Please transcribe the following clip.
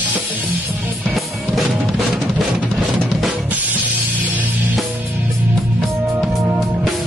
(no speech)